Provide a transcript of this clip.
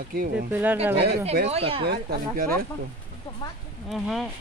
Aquí, de pelar la verdura. Cuesta limpiar esto. Ajá.